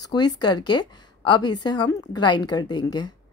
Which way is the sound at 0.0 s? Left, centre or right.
Centre.